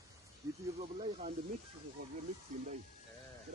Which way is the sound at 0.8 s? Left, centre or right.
Right.